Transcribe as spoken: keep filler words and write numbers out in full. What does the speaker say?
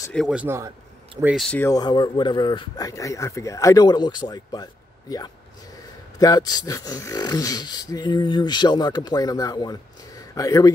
It was not. Race seal, however, whatever. I, I, I forget. I know what it looks like, but yeah. That's, you, you shall not complain on that one. All right, here we go.